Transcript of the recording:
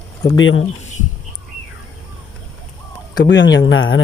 กระเบื้องอย่างหนานะ